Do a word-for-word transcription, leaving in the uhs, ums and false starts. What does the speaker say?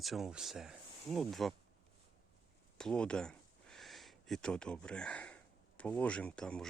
Цьому все. Ну, два плода, і то добре. Положимо там уже.